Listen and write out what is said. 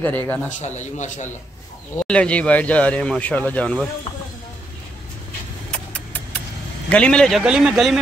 करेगा ना। माशाल्लाह जी माशाल्लाह। ले जी बाहर जा रहे हैं माशाल्लाह जानवर। गली में ले जाओ, गली में, गली में।